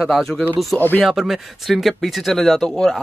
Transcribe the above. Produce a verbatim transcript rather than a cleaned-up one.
साथ आ चुके हैं। तो दोस्तों अभी यहाँ पर मैं स्क्रीन के पीछे चले जाता हूँ और।